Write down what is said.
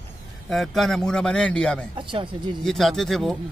का नमूना बने इंडिया में। अच्छा, जी। ये चाहते थे वो।